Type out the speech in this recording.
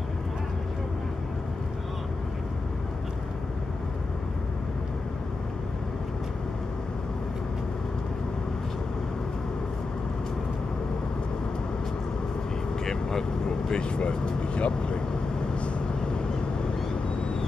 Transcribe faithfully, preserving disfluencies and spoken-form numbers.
Die Cam hat nur Pech, weil du dich ablenkst.